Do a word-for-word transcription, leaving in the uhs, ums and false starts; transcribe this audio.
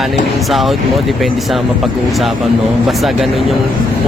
Ano yung sahod mo, depende sa mapag-uusapan mo. Basta ganun yung.